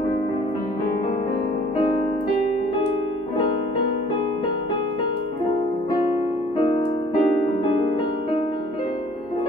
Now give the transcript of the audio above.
(no speech)